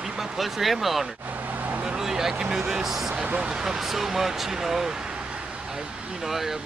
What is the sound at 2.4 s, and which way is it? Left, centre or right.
Speech, centre.